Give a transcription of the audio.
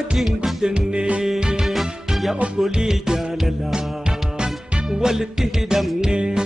Wajjin guddanne yaa obbolii jaalalaan walitti hidhamne.